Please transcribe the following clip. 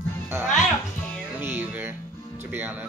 I don't care. Me either, to be honest.